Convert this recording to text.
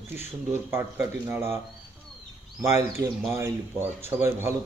কি সুন্দর পাটকাঠি নাড়া, মাইলকে মাইল পথ। সবাই ভালো।